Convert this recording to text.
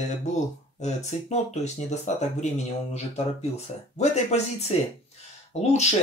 Был цейтнот, то есть недостаток времени, он уже торопился. В этой позиции лучше.